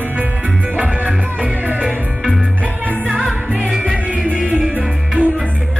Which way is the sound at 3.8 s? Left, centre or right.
Right.